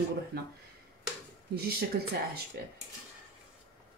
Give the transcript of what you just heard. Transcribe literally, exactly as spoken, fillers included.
نقولوا حنا، يجي الشكل تاعه شباب.